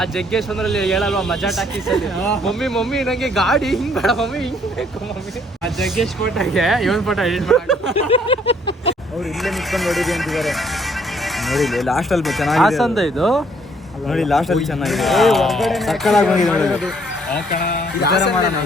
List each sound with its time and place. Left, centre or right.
0.0 s a man's voice: centre
7.9 s a sound: centre
9.4 s a man's voice: centre
17.5 s speech: left